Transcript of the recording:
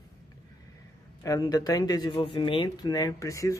Ela ainda está em desenvolvimento, né? Preciso